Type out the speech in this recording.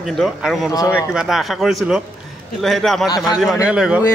কিন্তু আৰু মনোজক কিবা এটা আশা কৰিছিলোঁ, কিন্তু সেইটো আমাৰ ধেমাজি মানুহে লৈ গ'ল।